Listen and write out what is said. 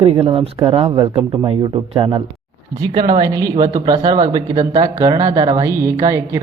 ನಮಸ್ಕಾರ, welcome to my YouTube channel. Zee Kannada ವಾಹಿನಿಯಲ್ಲಿ ಇವತ್ತು ಪ್ರಸಾರವಾಗಬೇಕಿದ್ದಂಥ ಕರ್ಣ ಧಾರಾವಾಹಿ ಏಕಾಏಕಿ.